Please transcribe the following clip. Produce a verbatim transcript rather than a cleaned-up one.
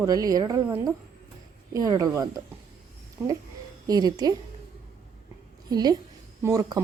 ಮೂರಲ್ಲಿ ಎರಡರಲ್ಲಿ ಒಂದು, ಎರಡರಲ್ಲಿ ಒಂದು. ಅಂದರೆ ಈ ರೀತಿ ಇಲ್ಲಿ ಮೂರು.